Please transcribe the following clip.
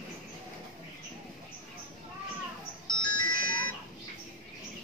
(no speech)